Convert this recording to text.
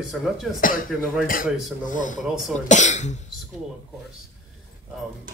And not just like in the right place in the world, but also in school, of course.